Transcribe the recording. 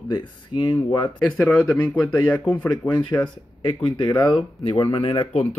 De 100 watts. Este radio también cuenta ya con frecuencias eco integrado. De igual manera, control.